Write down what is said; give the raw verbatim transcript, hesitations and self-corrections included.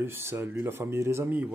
Salut la famille et les amis.